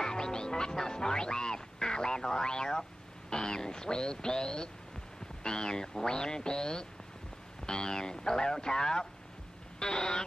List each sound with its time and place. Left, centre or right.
0.0 s music: centre
5.4 s speech: centre